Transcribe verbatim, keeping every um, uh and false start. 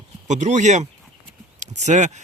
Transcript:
По-друге, це